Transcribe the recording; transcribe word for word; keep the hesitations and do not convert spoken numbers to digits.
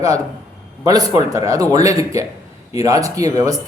ಅದು ಬಳಸ್ಕೊಳ್ತಾರೆ, ಅದು ಒಳ್ಳೆಯದಕ್ಕೆ. ಈ ರಾಜಕೀಯ ವ್ಯವಸ್ಥೆ.